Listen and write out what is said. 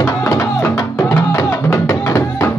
(no speech)